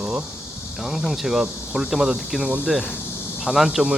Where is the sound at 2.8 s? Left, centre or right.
Left.